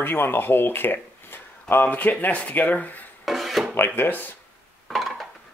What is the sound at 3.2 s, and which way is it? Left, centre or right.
Filing, centre.